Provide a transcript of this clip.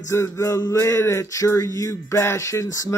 Of the literature you bash and smash.